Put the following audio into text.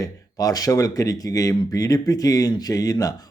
പാർശ്വവൽക്കരിക്കുകയും പീഡിപ്പിക്കുകയും ചെയ്യുന്ന.